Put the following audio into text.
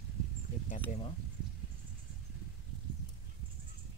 យើងកាត់វាមក។